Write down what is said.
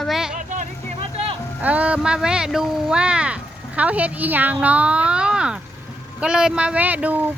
แวะ มาแวะดูว่าเขาเฮ็ดอีหยังเนาะ ก็เลยมาแวะดู